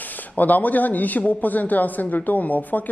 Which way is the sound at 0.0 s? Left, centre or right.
Left.